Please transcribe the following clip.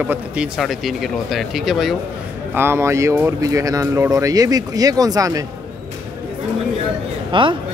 3-3.5 kilo होता है। ठीक है भाइयों, आम ये और भी जो है ना अनलोड हो रहा है। ये भी, ये कौन सा आम है? हाँ।